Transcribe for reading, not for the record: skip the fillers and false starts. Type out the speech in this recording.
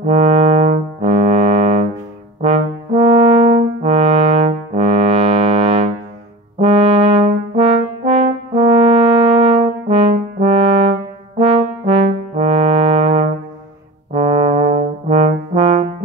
(no speech)